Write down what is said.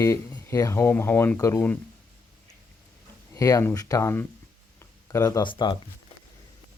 हे होम हवन करून हे अनुष्ठान करत असतात.